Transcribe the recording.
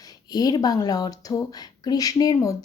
এর বাংলা অর্থ কৃষ্ণের মধ্যে।